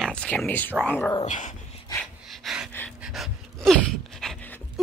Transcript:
Ants can be stronger.